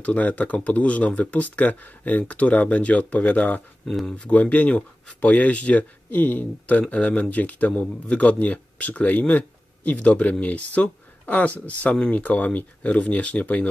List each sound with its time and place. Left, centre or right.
0.0 s speech: left